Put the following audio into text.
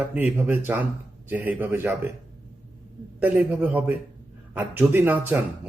আপনি এইভাবে চান যে এইভাবে যাবে, তাহলে এইভাবে হবে। আর যদি না চান,